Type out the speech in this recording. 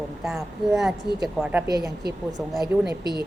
09 เพื่อที่จะขอรับเบี้ยยังชีพผู้สูงอายุในปี